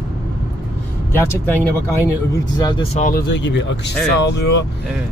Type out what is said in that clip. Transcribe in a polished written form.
Gerçekten yine bak aynı öbür dizelde sağladığı gibi akışı sağlıyor. Evet.